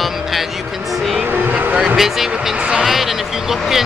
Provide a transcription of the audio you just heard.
As you can see, it's very busy with inside, and if you look in.